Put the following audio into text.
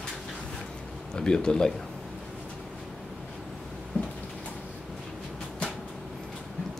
A bit of the light.